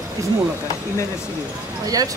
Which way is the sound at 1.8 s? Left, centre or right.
Right.